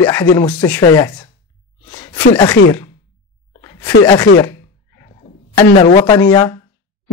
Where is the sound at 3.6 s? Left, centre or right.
Centre.